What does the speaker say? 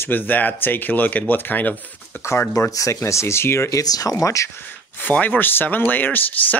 With that, take a look at what kind of cardboard thickness is here. It's how much? 5 or 7 layers?